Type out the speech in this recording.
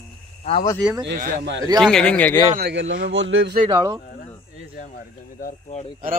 हाँ, बस ये में। किंग है, किंग है के? हरियाणा के मैं बोल लूं, सही डालो। ऐसे हमारे जमींदार कुआड़। अरे।